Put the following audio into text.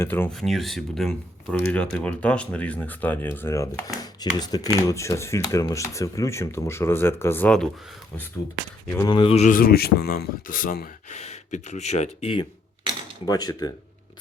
Метром FNIRSI будемо провіряти вольтаж на різних стадіях заряду. Через такий от зараз фільтр ми ще це включимо, тому що розетка ззаду ось тут. І воно не дуже зручно нам те саме підключати. І бачите,